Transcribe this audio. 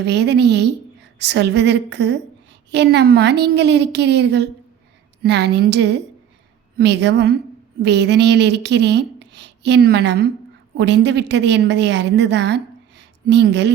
வேதனையை சொல்வதற்கு என் அம்மா நீங்கள் இருக்கிறீர்கள். நான் இன்று மிகவும் வேதனையில் இருக்கிறேன். என் மனம் உடைந்து விட்டது என்பதை அறிந்துதான் நீங்கள்.